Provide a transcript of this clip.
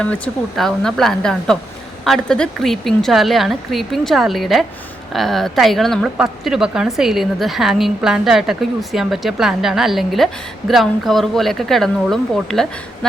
വെച്ച് കൂട്ടാവുന്ന പ്ലാന്റാണ് കേട്ടോ. അടുത്തത് ക്രീപ്പിംഗ് ചാർലിയാണ്. ക്രീപ്പിംഗ് ചാർലിയുടെ തൈകൾ നമ്മൾ 10 രൂപക്കാണ് സെയിൽ ചെയ്യുന്നത്. ഹാങ്ങിങ് പ്ലാന്റ് ആയിട്ടൊക്കെ യൂസ് ചെയ്യാൻ പറ്റിയ പ്ലാന്റാണ്. അല്ലെങ്കിൽ ഗ്രൗണ്ട് കവർ പോലെയൊക്കെ കിടന്നോളും പോട്ടിൽ.